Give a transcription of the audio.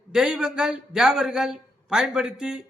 தெய்வங்கள் தேவர்கள் பயன்படுத்தி.